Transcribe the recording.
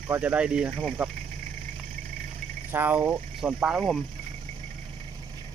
ก็จะได้ดีนะครับผมกับ ชาวสวนปาล์มครับผม